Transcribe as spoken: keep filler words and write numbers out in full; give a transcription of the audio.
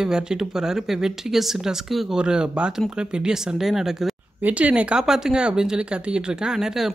விரட்டிட்டு போகிறாரு. இப்போ வெற்றிக்கு சின்ராஸ்க்கு ஒரு பாத்ரூம்குள்ளே பெரிய சண்டையே நடக்குது. வெற்றி என்னை காப்பாற்றுங்க அப்படின்னு சொல்லி கத்திக்கிட்டு இருக்கேன். அந்நேரம்.